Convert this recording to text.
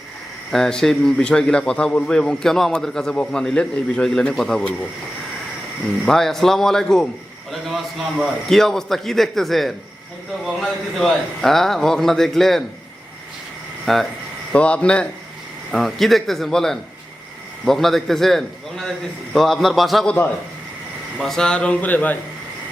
সেই বিষয়গুলা কথা বলবো এবং কেন আমাদের কাছে বকনা নিলেন এই বিষয়গুলো নিয়ে কথা বলবো। ভাই আসসালামু আলাইকুম। ওয়ালাইকুম আসসালাম ভাই। কি অবস্থা, কি দেখতেছেন? এই তো বকনা দেখতেছি ভাই। হ্যাঁ, বকনা দেখলেন। হ্যাঁ, তো আপনি কি দেখতেছেন বলেন? বকনা দেখতেছেন? বকনা দেখতেছি। তো আপনার বাসা কোথায়? বাসা রংপুরে ভাই।